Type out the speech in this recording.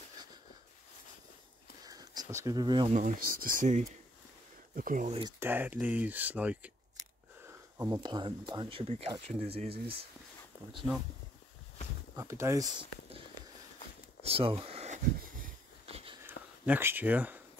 So it's going to be real nice to see. Look at all these dead leaves like on my plant. The plant should be catching diseases, but it's not. Happy days. So next year,